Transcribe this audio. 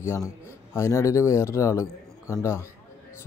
അതിനിടയിൽ വേറൊരാൾ കണ്ടാ.